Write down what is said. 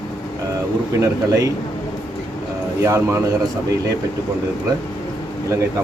உறுப்பினர்களை யாழ் மாநகர சபையிலே பெற்றுக்கொண்டிருக்கிற இலங்கை.